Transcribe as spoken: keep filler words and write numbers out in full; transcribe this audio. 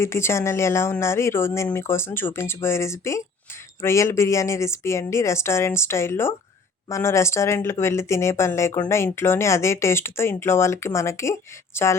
ప్రీతి channel. ఎలా ఉన్నారు? ఈరోజు నేను మీకోసం చూపించబోయే రెసిపీ రొయ్యల బిర్యానీ రెసిపీ అండి. రెస్టారెంట్ స్టైల్లో మనం రెస్టారెంట్లకు వెళ్ళి తినే పని లేకుండా ఇంట్లోనే అదే టేస్ట్తో ఇంట్లో వాళ్ళకి మనకి చాలా.